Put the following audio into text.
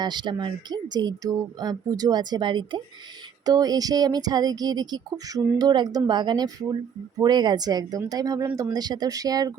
আসলাম আর কি, যেহেতু পুজো আছে বাড়িতে। তো এসেই আমি ছাদে গিয়ে দেখি খুব সুন্দর একদম বাগানে ফুল ভরে গেছে একদম। তাই ভাবলাম তোমাদের সাথেও শেয়ার।